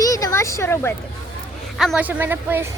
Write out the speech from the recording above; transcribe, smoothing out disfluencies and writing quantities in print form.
Нема що робити. А може, ми напишемо.